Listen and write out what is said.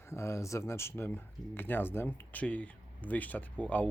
zewnętrznym gniazdem, czyli wyjścia typu.